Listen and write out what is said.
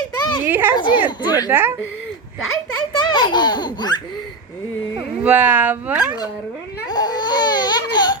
কি হাসি হচ্ছে এটা? তাই তাই তাই। বাবা। গরম লাগছে।